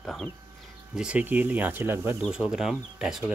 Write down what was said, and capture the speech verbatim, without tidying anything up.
हूँ, जिससे कि यहाँ से लगभग दो सौ ग्राम ढाई सौ।